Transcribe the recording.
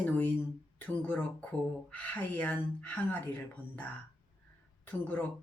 놓인 둥그렇고 하얀 항아리를 본다. 둥그렇고.